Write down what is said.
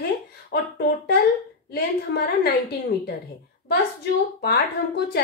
है और total length हमारा 19 मीटर है। बस जो पार्ट हमको